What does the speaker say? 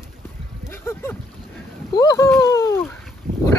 Уху! Ура!